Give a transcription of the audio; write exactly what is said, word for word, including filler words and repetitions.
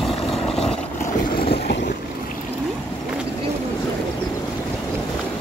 Unu de greu, unu.